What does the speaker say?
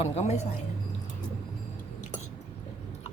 อนก็ไม่ใส่นะ